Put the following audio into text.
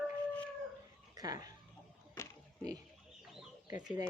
ค่ะ นี่ก็สิได้